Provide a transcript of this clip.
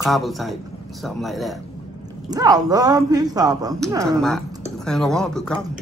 Cobbler type, something like that. I love peach cobbler. I'm talking about, you can't go wrong with peach cobbler.